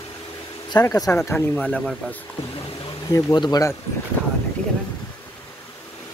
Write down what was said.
सारा का सारा थानी माल है हमारे पास। ये बहुत बड़ा थान है, ठीक है ना।